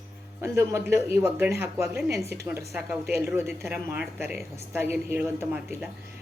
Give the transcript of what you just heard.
ಒಂದು ಮೊದಲು ಈ ಒಗ್ಗರಣೆ ಹಾಕುವಾಗಲೇ ನೆನೆಸಿಟ್ಕೊಂಡ್ರೆ ಸಾಕಾಗುತ್ತೆ. ಎಲ್ಲರೂ ಅದೇ ಥರ ಮಾಡ್ತಾರೆ, ಹೊಸದಾಗೇನು ಹೇಳುವಂಥ ಮಾತಿಲ್ಲ.